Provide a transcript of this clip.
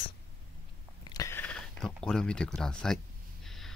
これを見てください。